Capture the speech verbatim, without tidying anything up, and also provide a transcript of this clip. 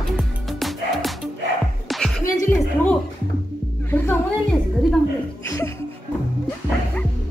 면질레스 도. 그래서 오늘 가리 당.